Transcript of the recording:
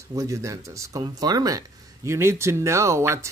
with your dentist. Confirm it. You need to know what